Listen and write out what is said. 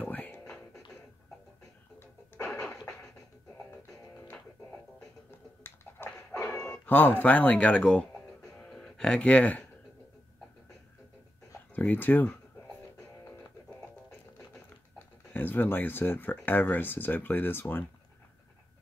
Way. Oh, finally got a goal. Heck yeah. 3-2. It's been, like I said, forever since I played this one.